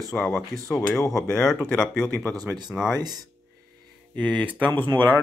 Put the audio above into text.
Pessoal, aqui sou eu, Roberto, terapeuta em plantas medicinais, e estamos no horário.